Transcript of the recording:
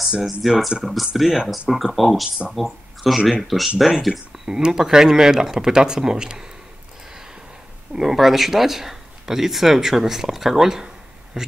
Сделать это быстрее, насколько получится. Но в то же время точно. Да, Никит? Ну, по крайней мере, да, попытаться можно. Ну, пора начинать. Позиция у черных слаб король.